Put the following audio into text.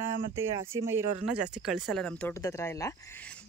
ಮತ್ತು ಹಸಿ ಮೈ ಇರೋರನ್ನ ಜಾಸ್ತಿ ಕಳಿಸಲ್ಲ ನಮ್ಮ ತೋಟದ ಹತ್ರ ಎಲ್ಲ.